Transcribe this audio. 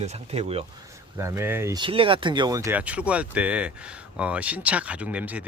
상태고요. 그 다음에 이 실내 같은 경우는 제가 출고할 때 신차 가죽 냄새.